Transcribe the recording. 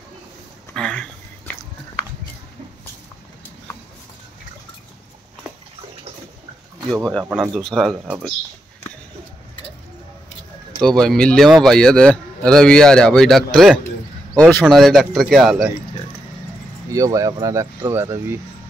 यो भाई अपना दूसरा घर है भाई। तो भाई मिल लेवा भाई, ये रवि आ रहा भाई डॉक्टर। और सुना दे डॉक्टर, क्या हाल है? यो भाई अपना डॉक्टर भाई रवि।